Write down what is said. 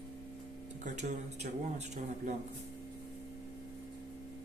Така червона чи чорна плямка.